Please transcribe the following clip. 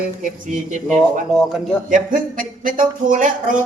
FC เจ รอ บอกว่า รอกันเยอะ อย่าเพิ่งไม่ต้องโทรแล้วรอ